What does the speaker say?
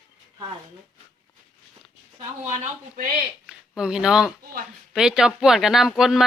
ຖ່າຍແລ້ວ สาหัวน้องปูเป้ เบิ่งพี่น้อง ป่วน เป้จอมป่วนกับน้ำก้นมา